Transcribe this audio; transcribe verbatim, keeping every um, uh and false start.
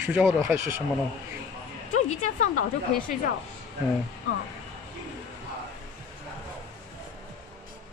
睡觉的还是什么呢？就一键放倒就可以睡觉。嗯。嗯。